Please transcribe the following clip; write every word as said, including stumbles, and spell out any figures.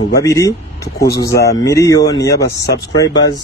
Babiri tukuzuza miliyoni y'aba subscribers.